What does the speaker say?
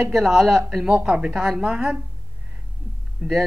سجل على الموقع بتاع المعهد ده.